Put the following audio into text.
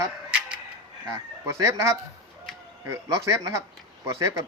ครับ ปลด safe นะครับ เออล็อก safe นะครับปลด safe กับ